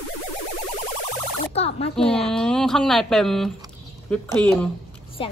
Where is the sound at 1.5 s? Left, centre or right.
Centre.